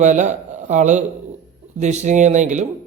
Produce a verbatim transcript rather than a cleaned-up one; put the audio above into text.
വില ആൾ ഉദ്ദേശിച്ചിരിക്കുന്നതെങ്കിലും.